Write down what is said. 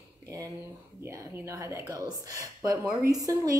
And yeah, you know how that goes. But more recently,